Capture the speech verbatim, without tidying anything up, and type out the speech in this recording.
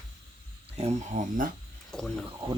ให้หอมๆนะ คน คน